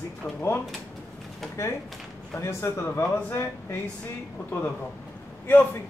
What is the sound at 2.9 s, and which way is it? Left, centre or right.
Speech, left.